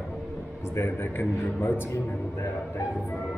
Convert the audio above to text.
Because they can remote in and they update the firmware.